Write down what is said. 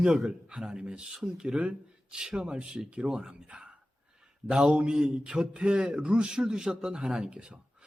능력을, 하나님의 손길을 체험할 수 있기를 원합니다. 나오미 곁에 룻을 두셨던 하나님께서